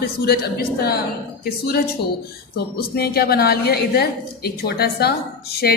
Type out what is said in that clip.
सूरज, अब इस तरह के सूरज हो, तो उसने क्या बना लिया, इधर एक छोटा सा शेड।